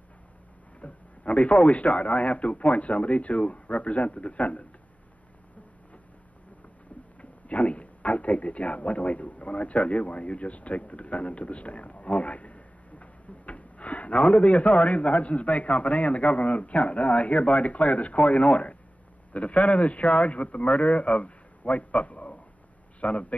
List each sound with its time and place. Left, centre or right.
0.7 s a man's voice: left
7.2 s a man's voice: left
22.9 s a sound: left